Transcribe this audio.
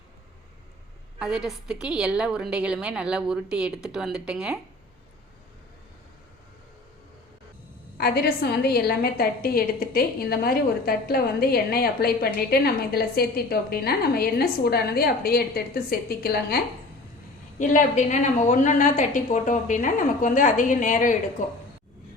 அதிரசத்துக்கு எல்லா உருண்டைகளுமே நல்லா உருட்டி எடுத்துகிட்டு வந்துட்டுங்க. அதிரசம் வந்து எல்லாமே தட்டி எடுத்துட்டு இந்த மாதிரி ஒரு தட்டில் வந்து எண்ணெய் அப்ளை பண்ணிவிட்டு நம்ம இதில் சேர்த்திட்டோம் அப்படின்னா நம்ம எண்ணெய் சூடானதே அப்படியே எடுத்து எடுத்து சேர்த்திக்கலாங்க. இல்லை அப்படின்னா நம்ம ஒன்று ஒன்றா தட்டி போட்டோம் அப்படின்னா நமக்கு வந்து அதிக நேரம் எடுக்கும்.